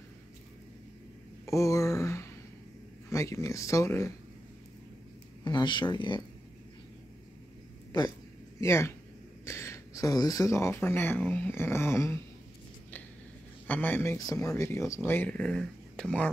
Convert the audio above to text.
Or I might get me a soda. I'm not sure yet. But yeah. So this is all for now. And I might make some more videos later, tomorrow.